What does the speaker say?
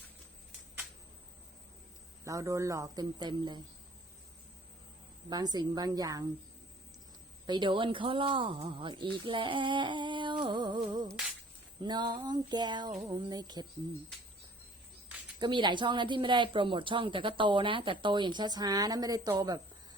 เราโดนหลอกเต็มๆเลย บางสิ่งบางอย่าง ไปโดนเขาหลอกอีกแล้ว น้องแก้วไม่เข็ด ก็มีหลายช่องนะที่ไม่ได้โปรโมทช่องแต่ก็โตนะ แต่โตอย่างช้าๆนะไม่ได้โตแบบ